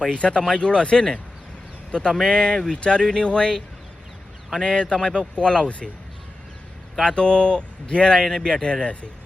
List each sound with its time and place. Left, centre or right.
0.1 s speech: left
7.0 s speech: left
8.6 s speech: left